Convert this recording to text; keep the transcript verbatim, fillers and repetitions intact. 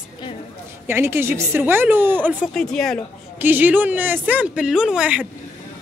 يعني كيجي بالسروال والفوقي ديالو، كيجي لون simple، لون واحد.